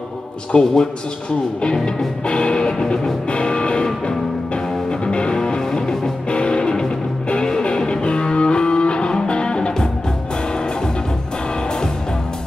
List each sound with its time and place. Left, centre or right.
0.5 s music: left
5.6 s music: left
6.3 s music: left